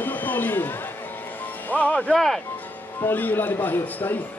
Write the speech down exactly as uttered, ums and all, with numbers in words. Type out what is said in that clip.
Cadê o Paulinho? Ô, Rogério! Paulinho lá de Barretos, tá aí?